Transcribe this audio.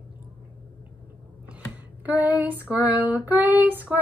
Gray squirrel,